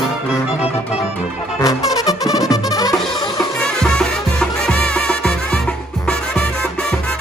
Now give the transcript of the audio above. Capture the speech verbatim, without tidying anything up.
(no speech)